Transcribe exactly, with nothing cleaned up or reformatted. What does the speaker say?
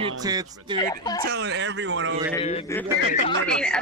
Your tits, dude. I'm telling everyone over here, dude. You're talking.